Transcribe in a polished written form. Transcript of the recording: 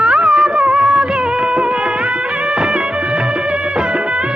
మోగే.